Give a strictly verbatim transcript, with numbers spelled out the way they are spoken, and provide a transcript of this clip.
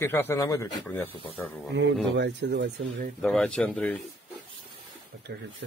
Сейчас я на медрики принесу, покажу вам. Ну, давайте, давайте, Андрей. Давайте, Андрей. Покажите.